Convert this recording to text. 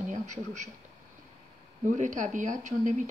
هم شروع شد. نور طبیعت چون نمی.